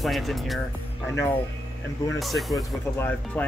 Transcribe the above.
Plant in here. I know Mbuna cichlids with a live plant.